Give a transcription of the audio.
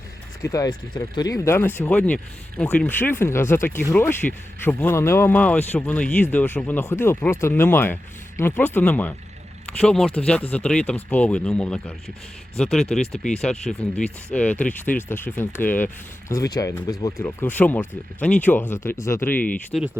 З китайських тракторів, да, на сьогодні, окрім шифінга, за такі гроші, щоб воно не ламалось, щоб воно їздило, щоб воно ходило, просто немає. От просто немає. Що ви можете взяти за 3 там, з половиною, умовно кажучи? За 3 350 шифінг, 200, 3 400 шифінг звичайний, без блокировки. Що можете взяти? Та нічого за 3 400.